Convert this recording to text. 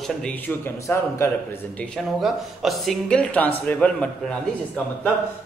Ratio के अनुसार उनका रिप्रेजेंटेशन होगा। और सिंगल ट्रांसफरेबल मत प्रणाली, जिसका मतलब